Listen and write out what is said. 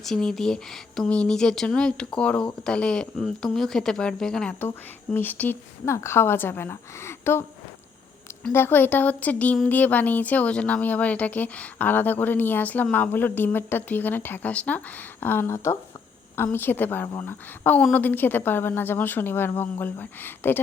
চিনি দিয়ে তুমি নিজের জন্য একটু করো, তাহলে তুমিও খেতে পারবে, কারণ এত মিষ্টি না খাওয়া যাবে না। তো দেখো এটা হচ্ছে ডিম দিয়ে বানিয়েছে, ওই জন্য আমি আবার এটাকে আলাদা করে নিয়ে আসলাম। মা বললো ডিমেরটা তুই এখানে ঠেকাস না, না তো আমি খেতে পারবো না, বা অন্য দিন খেতে পারবে না, যেমন শনিবার মঙ্গলবার। তো এটা।